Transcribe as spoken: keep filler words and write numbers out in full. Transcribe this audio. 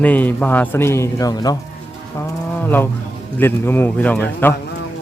นี่มหาเสน่ห์พี่น้องเอ้ยเนาะอ๋อเราเล่นกับหมู่พี่น้องเอ้ยเนาะ。